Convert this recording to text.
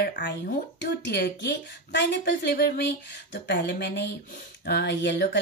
आई हूँ 2 टियर के pineapple flavour में। तो पहले मैंने येलो।